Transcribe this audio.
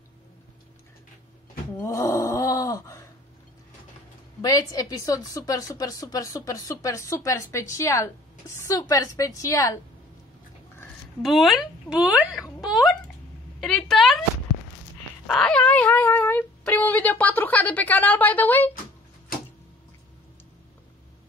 Wow! Băieți, episod super, super, super, super, super, super special. Super special. Bun, bun, bun. Return. Hai, hai, hai, hai, hai. Primul video 4K de pe canal, by the way.